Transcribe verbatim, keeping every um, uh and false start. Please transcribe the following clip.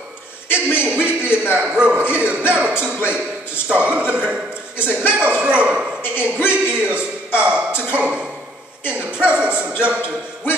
It means we did not run. It is never too late to start. Let me, let me hear it. It said, let us run. In, in Greek is uh, tekome. In the present subjunctive, which